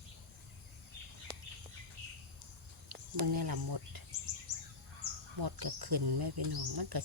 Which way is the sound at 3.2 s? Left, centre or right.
Right.